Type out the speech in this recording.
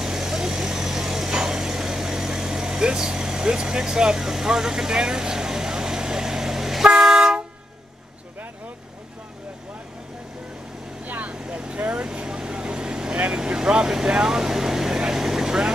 This picks up the cargo containers. So that hook hooks onto that black hook right there. Yeah. That carriage. And if you drop it down, you can grab.